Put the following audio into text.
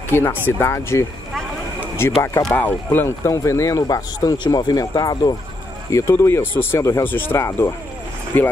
Aqui na cidade de Bacabal, plantão veneno bastante movimentado e tudo isso sendo registrado pela